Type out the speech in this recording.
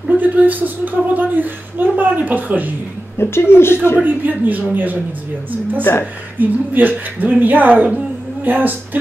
Ludzie tutaj stosunkowo do nich normalnie podchodzili. Oczywiście. Tylko byli biedni żołnierze, nic więcej. Tak. I wiesz, gdybym ja miałem.